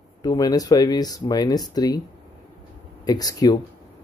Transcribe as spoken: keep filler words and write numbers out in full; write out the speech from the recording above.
two minus five is minus three x cube.